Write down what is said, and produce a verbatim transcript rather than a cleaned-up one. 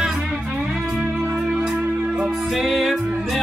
Upset.